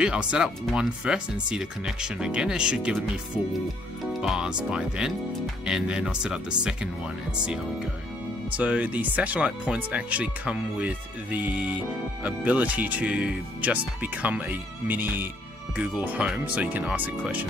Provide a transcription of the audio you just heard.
I'll set up one first and see the connection again. It should give me full bars by then. And then I'll set up the second one and see how we go. So the satellite points actually come with the ability to just become a mini Google Home, so you can ask it questions.